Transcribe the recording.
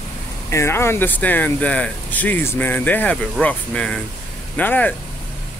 And I understand that, geez, man, they have it rough, man. Now that